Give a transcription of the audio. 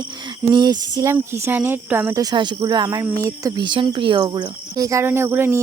নিয়ে এসেছিলাম কিষানের টমেটো সসগুলো, আমার মেয়ের তো ভীষণ প্রিয় ওগুলো, সেই কারণে ওগুলো নিয়ে।